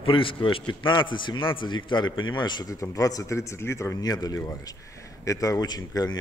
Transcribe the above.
Опрыскиваешь 15-17 гектар и понимаешь, что ты там 20-30 литров не доливаешь. Это очень, конечно.